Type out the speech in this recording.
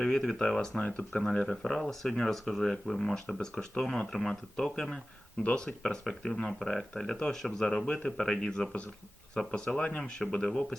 Привіт, вітаю вас на YouTube каналі Реферал. Сьогодні розкажу, як ви можете безкоштовно отримати токени досить перспективного проекту. Для того, щоб заробити, перейдіть за посиланням, що буде в описі.